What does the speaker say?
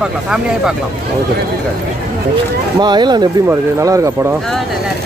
பார்க்கலாம், ஃபேமிலியாகவே பார்க்கலாம். ஓகே. அம்மா, அயலான் எப்படிம்மா இருக்குது? நல்லா இருக்கா படம்? நல்லா இருக்கு.